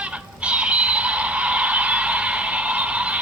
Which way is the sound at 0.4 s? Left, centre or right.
Right.